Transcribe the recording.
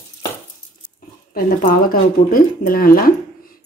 இப்போ இந்த பாவக்காவை போட்டு இதில் நல்லா